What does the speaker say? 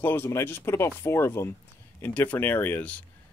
Close them, and I just put about 4 of them in different areas.